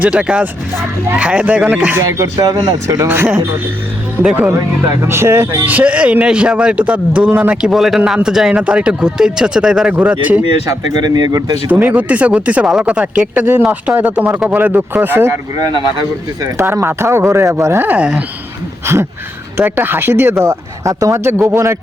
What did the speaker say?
যেটা কাজ খায় দেয় কোনো এনজয় করতে হবে না ছোট মানুষের মতো। দেখুন, সে সে এই নাই, সে আবার একটু তার দোলনা না কি বলে, এটা নাম তো জানি না, তার একটু ঘুরতে ইচ্ছা হচ্ছে, তাই তারা ঘুরাচ্ছি। কেক নিয়ে সাথে করে নিয়ে ঘুরতেছি। তুমি ঘুরতেছো ঘুরতেছো ভালো কথা, কেকটা যদি নষ্ট হয় তো তোমার কপালে দুঃখ আছে। আর ঘুরে না, মাথা ঘুরতেছে। তার মাথাও ঘোরে আবার। হ্যাঁ, তো একটা হাসি দিয়ে দাও। আর তোমার যে গোপন।